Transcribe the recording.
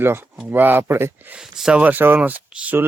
લો, વાહ, આપણે સવાર સવારમાં.